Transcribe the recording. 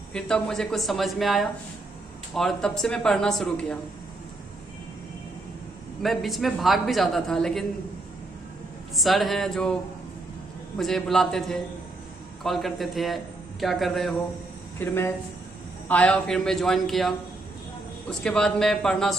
फिर तब मुझे कुछ समझ में आया और तब से मैं पढ़ना शुरू किया। मैं बीच में भाग भी जाता था, लेकिन सर हैं जो मुझे बुलाते थे, कॉल करते थे, क्या कर रहे हो। फिर मैं आया, फिर मैं ज्वाइन किया। उसके बाद मैं पढ़ना।